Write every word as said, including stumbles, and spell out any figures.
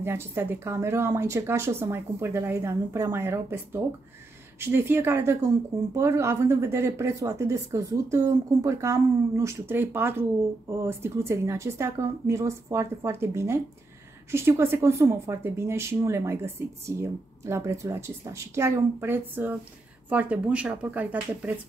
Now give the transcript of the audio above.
Din acestea de cameră. Am mai încercat și eu să mai cumpăr de la ei, dar nu prea mai erau pe stoc. Și de fiecare dată când cumpăr, având în vedere prețul atât de scăzut, îmi cumpăr cam, nu știu, trei patru uh, sticluțe din acestea, că miros foarte, foarte bine și știu că se consumă foarte bine și nu le mai găsiți la prețul acesta. Și chiar e un preț foarte bun și raport calitate-preț.